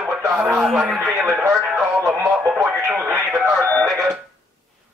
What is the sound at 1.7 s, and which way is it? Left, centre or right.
Music, centre.